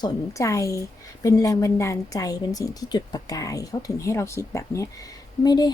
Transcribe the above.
สนใจ เป็นแรงบันดาลใจ เป็นสิ่งที่จุดประกาย เขาถึงให้เราคิดแบบนี้ ไม่ได้